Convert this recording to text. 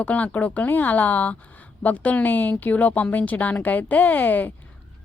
ఒకరిని అక్కడొకరిని అలా భక్తుల్ని క్యూలో పంపించడానికైతే.